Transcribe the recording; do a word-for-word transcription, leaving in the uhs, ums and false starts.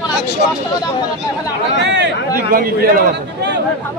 দিক ভাঙি কি আছে?